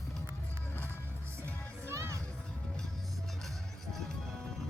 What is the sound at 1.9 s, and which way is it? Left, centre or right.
Music, right.